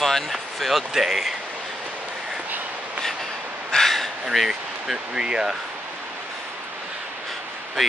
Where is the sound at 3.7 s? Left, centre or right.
Centre.